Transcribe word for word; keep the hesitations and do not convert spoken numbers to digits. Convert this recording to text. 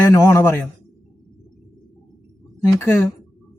No ആണോ പറയാം. നിങ്ങൾക്ക്.